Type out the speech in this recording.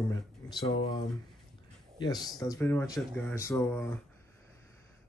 So yes, that's pretty much it, guys. So.